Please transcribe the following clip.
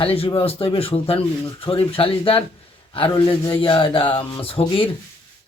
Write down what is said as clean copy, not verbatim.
সালিশি ব্যবস্থা হইবে সুলতান শরীফ সালিশদার, আর হলে যে এটা সগির।